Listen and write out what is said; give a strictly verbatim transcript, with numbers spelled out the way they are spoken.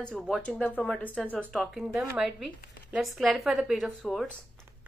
You were watching them from a distance or stalking them, might be. Let's clarify the Page of Swords.